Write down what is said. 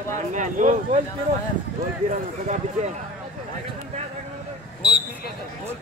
गोल पीरो। गोल पीरो पीछे।